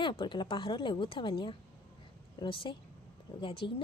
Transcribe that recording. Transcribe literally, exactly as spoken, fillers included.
Porque a los pájaros les gusta bañar. Lo sé. Gallina.